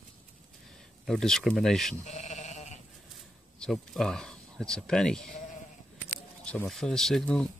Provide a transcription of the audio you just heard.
No discrimination. So, it's a penny. So my first signal.